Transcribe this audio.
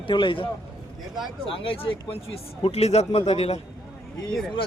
ठेवला हिचा? सांगायची 1.25. कुठली जात म्हणता तिला? ही सुरत.